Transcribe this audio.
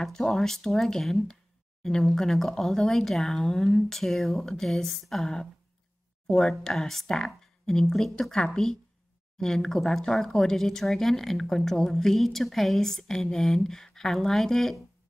Back to our store again, and then we're gonna go all the way down to this fourth step, and then click to copy, and go back to our code editor again and Control V to paste, and then highlight it.